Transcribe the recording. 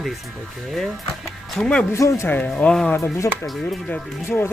되겠습니다. 이렇게 정말 무서운 차예요. 와, 나 무섭다 이거. 여러분들 무서워서.